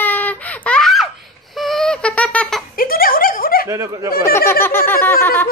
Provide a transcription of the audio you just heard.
Itu udah. Udah.